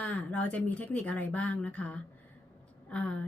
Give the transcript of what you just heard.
เราจะมีเทคนิคอะไรบ้างนะคะ